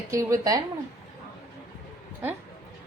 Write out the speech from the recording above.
Cake ಬೀಳ್ತಾ ಏನು madam? ಹಾಂ.